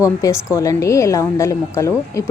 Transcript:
వంపేసుకోవాలండి. ఇలా ఉండాలి ముక్కలు. ఇప్పుడు.